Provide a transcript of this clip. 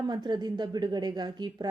ಮಂತ್ರದಿಂದ ಬಿಡುಗಡೆಗಾಗಿ.